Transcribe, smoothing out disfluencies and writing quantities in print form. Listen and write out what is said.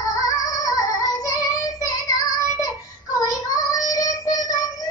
जैसे नाद कोई और से।